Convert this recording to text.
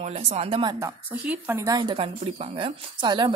So அந்த மாதிரி தான். ஸோ ஹீட் பண்ணி தான் இதை கண்டுபிடிப்பாங்க. ஸோ அதெல்லாம்.